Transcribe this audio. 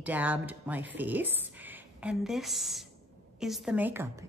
Dabbed my face, and this is the makeup.